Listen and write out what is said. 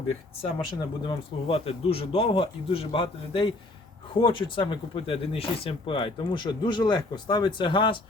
Ця машина буде вам слугувати дуже довго, і дуже багато людей хочуть саме купити 1.6 MPI, тому що дуже легко ставиться газ.